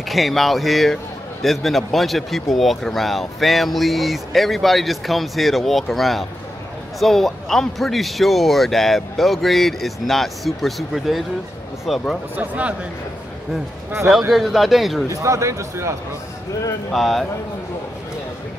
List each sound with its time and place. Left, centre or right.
0.1 s speech: centre
12.4 s speech: centre
14.3 s speech: centre
15.0 s speech: right
16.9 s speech: centre